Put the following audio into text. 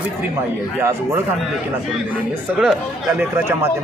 सावित्रीमाई आहे ही आज ओळख आम्ही लेकीला करून दिलेली. हे सगळं त्या लेकराच्या माध्यमातून.